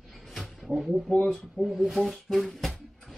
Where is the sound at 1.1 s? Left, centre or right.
Centre.